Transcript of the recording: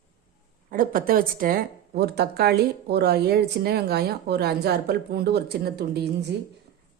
அடுப்பு பற்ற வச்சுட்டேன். ஒரு தக்காளி, ஒரு 7 சின்ன வெங்காயம், ஒரு 5-6 பல் பூண்டு, ஒரு சின்ன துண்டு இஞ்சி.